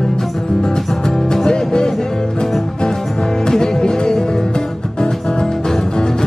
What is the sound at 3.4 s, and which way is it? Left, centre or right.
Music, centre.